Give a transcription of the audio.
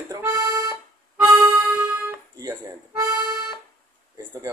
Adentro y hacia adentro. Esto que